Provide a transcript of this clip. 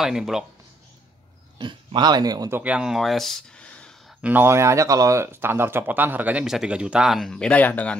Ini blok mahal ini untuk yang OS nolnya aja kalau standar copotan harganya bisa 3 jutaan. Beda ya dengan